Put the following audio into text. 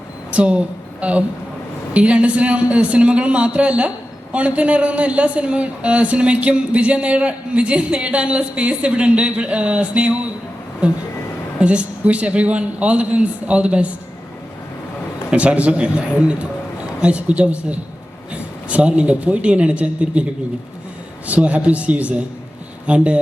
So ഈ രണ്ട് സിനിമകളും മാത്രമല്ല, ഓണത്തിന് ഇറങ്ങുന്ന എല്ലാ സിനിമയ്ക്കും വിജയം നേടാനുള്ള സ്പേസ് ഇവിടെ ഉണ്ട്, സ്നേഹവും. I just wish everyone, all the films, all the best. And sir. Hi Kunchacko sir. Sir, நீங்கள் போயிட்டீங்கன்னு நினச்சேன், திருப்பி இருக்கீங்க. So happy see you, sir, and.